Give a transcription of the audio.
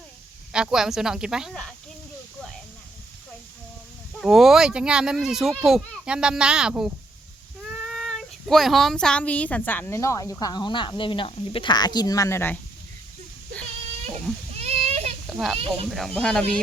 ເອົາກ້ວຍມາສູ່ນ້ອງกินไป กินอยู่กล้วยอันนั้น กล้วยหอมน่ะ โอ้ย จักยามใดมันสิสุกพู้ ยามดำนาพู้ กล้วยหอมสามหวีสั้นๆ น้อยๆ อยู่ข้างห้องน้ำเด้พี่น้อง สิไปถ่ากินมันแนวใด ผม สภาพผมพี่น้อง บ่ทันได้หวี